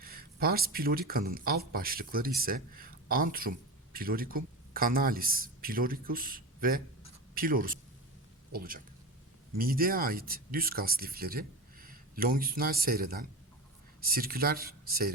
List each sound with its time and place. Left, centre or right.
0.0 s speech: right